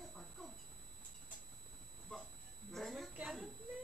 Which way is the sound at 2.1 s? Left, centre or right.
Centre.